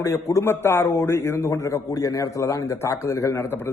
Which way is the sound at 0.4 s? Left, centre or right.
Left.